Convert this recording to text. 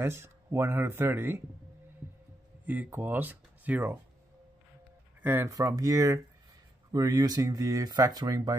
130 equals 0. And from here, we're using the factoring by